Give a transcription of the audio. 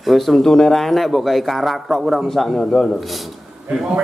Wis untune ra enek mbok kei karak tok ora mesakne ndol.